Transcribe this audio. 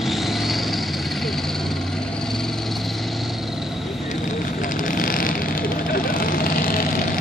(no speech)